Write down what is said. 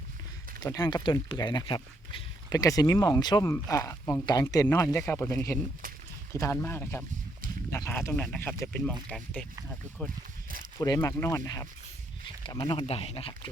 ต้นห้างกับต้นเปื่อยนะครับ เป็นกระสิมีหมองชมหมองกลางเต็นท์นอนนะครับผมเห็น ที่ผ่านมานะครับ หน้าผาตรงนั้นนะครับ จะเป็นหมองกลางเต็นท์นะครับ ทุกคน ผู้ใดมักนอนนะครับ กลับมานอนได้นะครับ